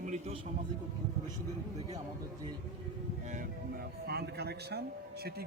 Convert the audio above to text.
সম্মিলিত সামাজিক ঐক্য পরিষদের উদ্যোগে আমাদের যে ফান্ড কালেকশন সেটি।